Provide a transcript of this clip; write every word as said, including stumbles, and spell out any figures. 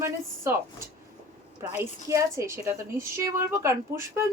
মানে soft. Price কি আছে সেটা তো নিশ্চয়ই বলবো, কারণ পুষ্পাঞ্জলি।